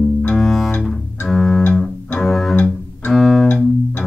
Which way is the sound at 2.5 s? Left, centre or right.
Left.